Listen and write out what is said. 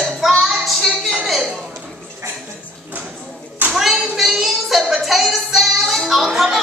And fried chicken and green beans and potato salad. Oh, come on.